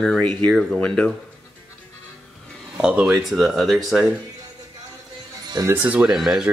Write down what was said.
Right here of the window, all the way to the other side. And this is what it measures.